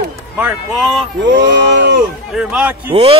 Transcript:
Marcola. Ermac.